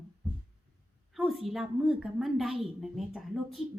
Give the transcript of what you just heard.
เฮาสิรับมือกับมันได้นั่นแหมจ้ะ เราคิด